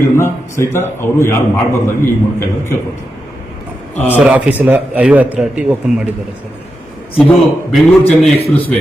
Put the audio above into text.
ಸಹಿತ ಅವರು ಯಾರು ಮಾಡಬಾರ್ದಾಗಿ ಈ ಮೂಲಕ ಎಲ್ಲ ಕೇಳ್ಕೊಳ್ತಾರೆ. ಸರ್, ಆಫೀಸ್ ಎಲ್ಲ highway authority open ಮಾಡಿದ್ದಾರೆ ಸರ್. ಇದು ಬೆಂಗಳೂರು ಚೆನ್ನೈ ಎಕ್ಸ್ಪ್ರೆಸ್ ವೇ.